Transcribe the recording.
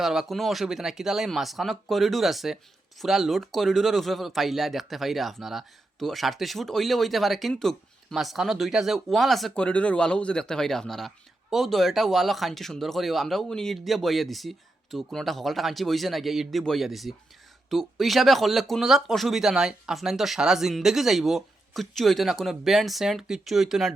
পারবা, কোনো অসুবিধা নাই। কিতালাই মাঝখানো করিডোর আছে, পুরা লোড করিডোরের উপরে পাইলা দেখতে পাইরা আপনারা। তো 37 ফুট অইলে অইতে পারে, কিন্তু মাঝখানো দুইটা যে ওয়াল আছে, করিডোরের ওয়াল যে দেখতে পাইরা আপনারা, ও দুইটা ওয়ালও খাঞ্চি সুন্দর করে আমরা ইট দিয়ে বইয়া দিছি। তো কোনোটা হকলটা কাঞ্চি বইছে না গিয়া ইট দিয়ে বইয়া দিছি। তো ওই হিসাবে করলে কোনো জাত অসুবিধা নাই, আপনার তো সারা জিন্দগি যাইব, কিচ্ছু হইতো না, কোনো ব্যান্ড স্যান্ড কিচ্ছু হইতো না।